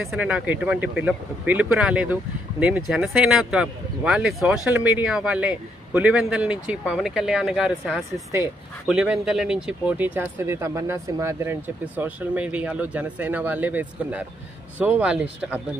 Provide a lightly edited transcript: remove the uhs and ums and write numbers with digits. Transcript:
చేసిన నాకు ఎటువంటి పిలుపు రాలేదు. నేను జనసేన వాళ్ళ సోషల్ మీడియా వాళ్ళే పులివెందుల నుంచి పవన్ కళ్యాణ్ గారు శాసిస్తే పులివెందుల నుంచి పోటీ చేస్తుంది తమన్నా సింహాద్రి అని చెప్పి సోషల్ మీడియాలో జనసేన వాళ్ళే వేసుకున్నారు. సో వాళ్ళ ఇష్ట.